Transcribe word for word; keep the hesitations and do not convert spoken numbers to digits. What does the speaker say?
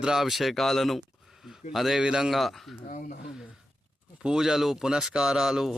రుద్రాభిషేకాలను, అదేవిధంగా పూజలు పునస్కారాలు.